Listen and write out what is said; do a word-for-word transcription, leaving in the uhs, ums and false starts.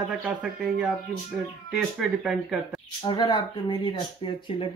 ज़्यादा कर सकते हैं, ये आपकी टेस्ट पे डिपेंड करता है। अगर आपको मेरी रेसिपी अच्छी लगे।